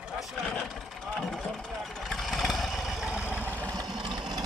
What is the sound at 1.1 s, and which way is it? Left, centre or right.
Vehicle, centre.